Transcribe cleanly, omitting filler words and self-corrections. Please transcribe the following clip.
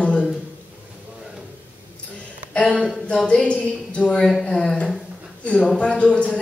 En dat deed hij door Europa door te